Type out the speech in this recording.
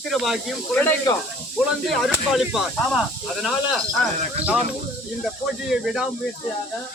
பாக்கியம் கிடைக்கும். குழந்தை அருள் பாலிப்பார். ஆமா. அதனால நாம் இந்த பூஜையை விடாமுயற்சியாக.